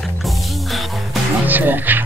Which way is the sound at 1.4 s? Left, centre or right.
Right.